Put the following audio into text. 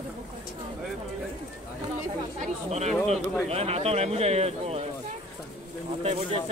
To ne, na to nemůže jet, vole. Na té vodě se.